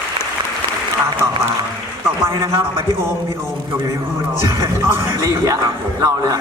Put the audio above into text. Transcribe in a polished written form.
ต่อไป ต่อไปนะครับ ต่อไปพี่โอมพี่โอมพี่โอมยังไม่พูดใช่ รีบอ่ะเราเนี่ย